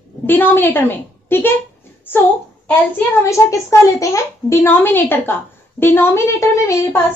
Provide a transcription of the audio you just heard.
Denominator में, ठीक है। सो एलसीएम हमेशा किसका लेते हैं? डिनोमिनेटर का। डिनोमिनेटर में मेरे पास